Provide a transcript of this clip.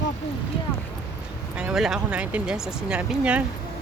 Kaya wala akong naintindihan sa sinabi niya.